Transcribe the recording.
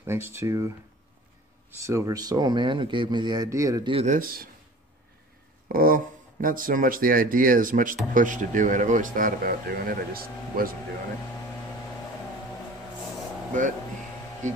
Thanks to Silver Soulman, who gave me the idea to do this. Well, not so much the idea as much the push to do it. I've always thought about doing it, I just wasn't doing it. But he